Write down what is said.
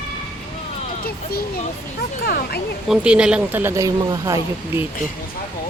I can see it. How come? Kunti na lang talaga yung mga hayop dito.